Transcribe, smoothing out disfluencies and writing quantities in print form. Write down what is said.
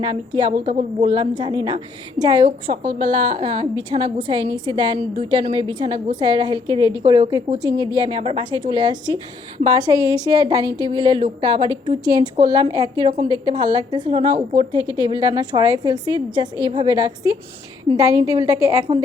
আমি কি আবল তাবল বললাম জানি না। যাই হোক, সকালবেলা বিছানা গুছাই নিছি, দেন দুইটা রুমের বিছানা গুছায় রাহেলকে রেডি করে ওকে কোচিংয়ে দিয়ে আমি আবার বাসায় চলে আসছি। বাসায় এসে ডাইনিং টেবিলের লুকটা আবার একটু চেঞ্জ করলাম, একই রকম দেখতে ভালো লাগতেছিল না। উপর থেকে টেবিল রান্না সরাই ফেলছি, জাস্ট এইভাবে রাখছি ডাইনিং টেবিলটাকে। এখন।